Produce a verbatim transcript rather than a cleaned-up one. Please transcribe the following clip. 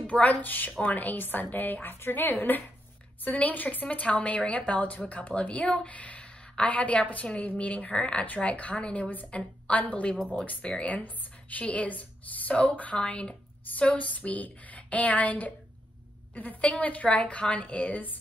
Brunch on a Sunday afternoon. So the name Trixie Mattel may ring a bell to a couple of you. I had the opportunity of meeting her at DragCon and it was an unbelievable experience. She is so kind, so sweet, and the thing with DragCon is